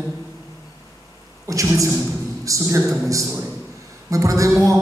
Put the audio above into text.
Очевидцями подій, суб'єктами історії. Ми передаємо.